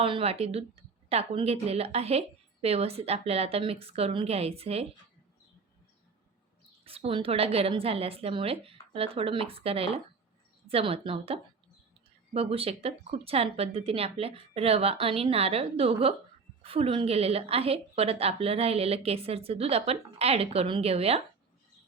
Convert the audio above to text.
1.75 वाटी दूध टाकून घेतलेलं आहे. व्यवस्थित आपल्याला आता मिक्स करून घ्यायचं आहे. स्पून थोडा गरम झाला असल्यामुळे मला थोडं मिक्स करायला जमत नव्हतं. बघू शकतात, खूप छान पद्धतीने आपल्या रवा आणि नारळ दोघं फुलून गेलेलं आहे. परत आपलं राहिलेलं केसरचं दूध आपण ॲड करून घेऊया.